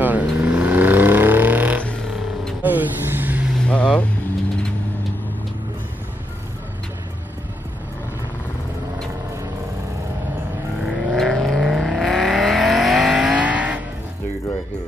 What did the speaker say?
Uh-oh. This dude right here.